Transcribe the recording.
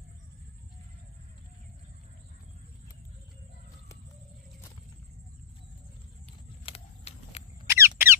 (no speech)